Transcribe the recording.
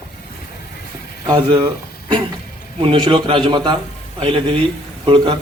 आज पुण्यश्लोक राजमाता अहिल्यादेवी होळकर.